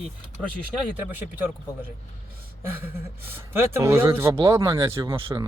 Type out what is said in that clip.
прочие шняги, треба ще п'ятерку положити. Поэтому я Положить в обладнання чи в машину?